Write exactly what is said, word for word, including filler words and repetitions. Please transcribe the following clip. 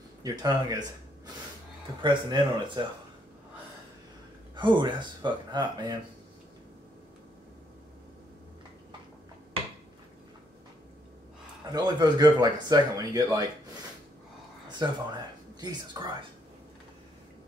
Your tongue is compressing in on itself. Oh, that's fucking hot, man. It only feels good for like a second when you get like stuff on it. Jesus Christ.